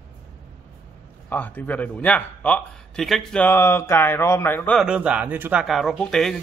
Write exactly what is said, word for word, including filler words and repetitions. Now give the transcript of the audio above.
À, tiếng Việt đầy đủ nha. Đó, thì cách uh, cài ROM này nó rất là đơn giản như chúng ta cài ROM quốc tế.